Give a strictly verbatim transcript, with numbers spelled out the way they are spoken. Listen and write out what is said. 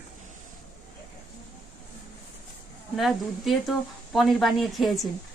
আপনারা দুধ দিয়ে তো পনির বানিয়ে খেয়েছেন।